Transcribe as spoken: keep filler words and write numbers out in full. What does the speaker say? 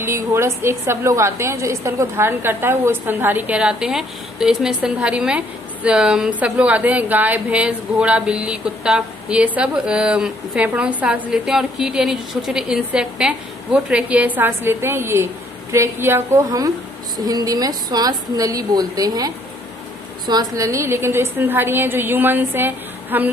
घोड़ा, एक सब लोग आते हैं। जो स्तन को धारण करता है वो स्तनधारी कहलाते हैं। तो इसमें स्तनधारी में सब लोग आते हैं, गाय, भैंस, घोड़ा, बिल्ली, कुत्ता, ये सब फेफड़ों से सांस लेते हैं। और कीट यानी जो छोटे छोटे इंसेक्ट हैं वो ट्रेकिया से सांस लेते हैं। ये ट्रेकिया को हम हिंदी में श्वास नली बोलते हैं, श्वास नली। लेकिन जो स्तनधारी हैं, जो ह्यूमंस हैं, हम।